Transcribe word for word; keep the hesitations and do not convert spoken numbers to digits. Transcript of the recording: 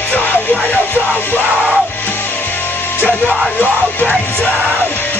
Cannot.